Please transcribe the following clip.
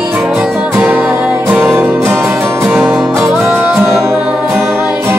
All mine. All mine.